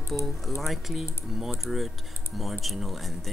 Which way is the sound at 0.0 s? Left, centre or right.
Left.